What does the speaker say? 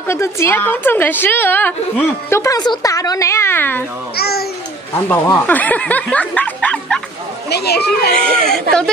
Kuv tus txiv koob txoog nkawd swb, tus pheej xub tas rau neb a. Tus